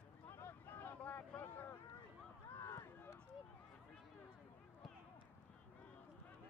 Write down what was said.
Come on, Black, pressure.